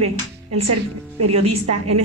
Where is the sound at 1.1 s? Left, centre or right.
Right.